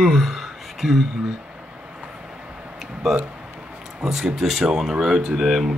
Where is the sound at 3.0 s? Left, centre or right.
Centre.